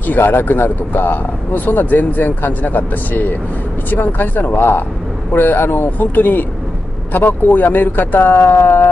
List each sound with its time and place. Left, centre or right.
0.2 s speech: left
5.9 s speech: left